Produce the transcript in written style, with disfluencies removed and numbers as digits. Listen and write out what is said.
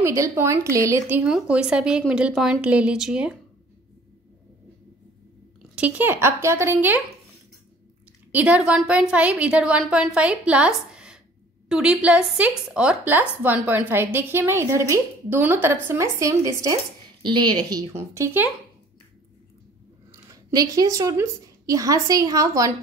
Middle point ले लेती हूँ, कोई सा भी एक मिडल पॉइंट ले लीजिए, ठीक है। अब क्या करेंगे, इधर 1.5, इधर 1.5 plus 2D plus 6 और प्लस 1.5। देखिए मैं इधर भी दोनों तरफ से मैं सेम डिस्टेंस ले रही हूँ, ठीक है। देखिए स्टूडेंट्स, यहाँ से यहाँ 1.